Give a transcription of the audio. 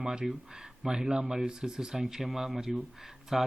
మరియు మహిళా మరియు శిశు సంక్షేమ మరియు.